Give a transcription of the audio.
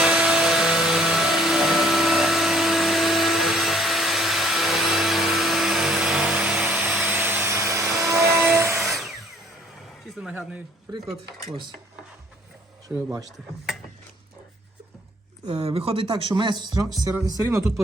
Чисто наглядний приклад. Ось. Що ви бачите. Виходить так, що ми все рівно тут.